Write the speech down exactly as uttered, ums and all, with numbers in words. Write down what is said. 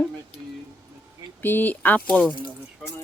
Pea apple.